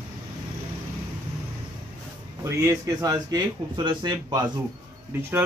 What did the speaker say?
और ये इसके साथ इसके खूबसूरत से बाजू डिजिटल।